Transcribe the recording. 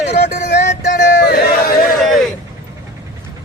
రోడ్డును వెంటనే.